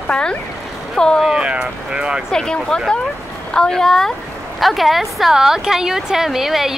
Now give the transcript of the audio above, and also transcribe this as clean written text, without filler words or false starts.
Japan for Yeah, relax taking photo? Oh yeah. Okay, so can you tell me where